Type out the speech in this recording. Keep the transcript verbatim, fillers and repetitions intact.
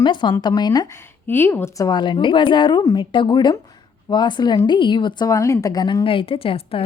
సొంతమైన ఈ ఉత్సవాలండి. బజారు మిట్టగూడెం వాసులండి ఈ ఉత్సవాలను ఇంత ఘనంగా అయితే చేస్తారు.